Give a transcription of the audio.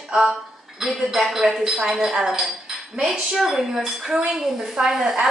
Up with the decorative final element. Make sure when you are screwing in the final